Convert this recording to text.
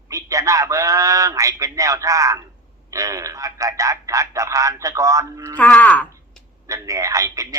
พิจารณาเบิ่งให้เป็นแนวทาง เออ มักกะจัด ขัดกะผ่านซะก่อน ค่ะ นั่นแหละ ให้เป็นแน